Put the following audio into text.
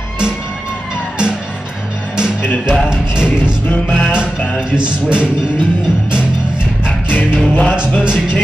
In a dark cage room, I find you swaying. I came to watch, but you can't.